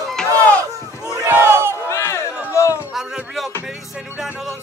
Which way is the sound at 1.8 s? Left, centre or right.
Left.